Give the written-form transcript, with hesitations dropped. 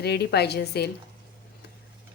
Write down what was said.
Ready पाहिजे असेल.